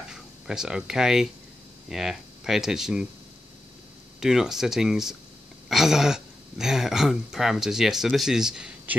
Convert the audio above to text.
Press OK. Yeah, pay attention. Do not settings other their own parameters. Yes, so this is